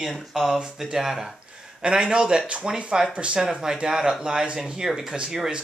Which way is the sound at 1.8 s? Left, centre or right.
Right.